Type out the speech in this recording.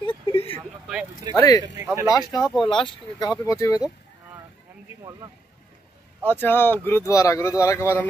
अरे हम लास्ट कहाँ पे पहुंचे हुए थे? MG mall ना। अच्छा हाँ, गुरुद्वारा। गुरुद्वारा के बाद हमने।